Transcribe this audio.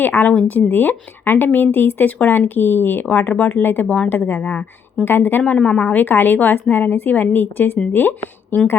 అలా ఉంచింది. అంటే మేము తీసి తెచ్చుకోవడానికి వాటర్ బాటిల్ అయితే బాగుంటుంది కదా, ఇంకా అందుకని మనం మా మావయ్య ఖాళీగా వస్తున్నారనేసి ఇవన్నీ ఇచ్చేసింది. ఇంకా.